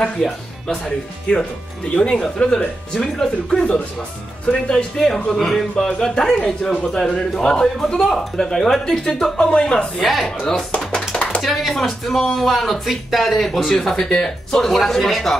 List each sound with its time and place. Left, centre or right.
0.0 s a man's voice: centre
4.9 s a man's voice: centre
9.5 s speech: left
10.0 s speech: centre
11.0 s a sound: centre
11.4 s speech: centre